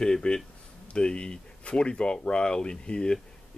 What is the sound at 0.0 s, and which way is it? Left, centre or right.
Speech, centre.